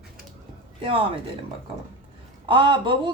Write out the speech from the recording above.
Devam edelim bakalım. Aa, bavul.